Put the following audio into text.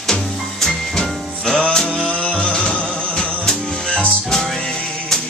The masquerade.